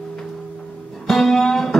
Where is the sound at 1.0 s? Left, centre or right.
Centre.